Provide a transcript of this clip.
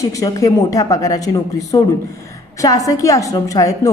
शिक्षक हे मोठ्या पगाराची नोकरी सोडून शासकीय आश्रमशाळेत.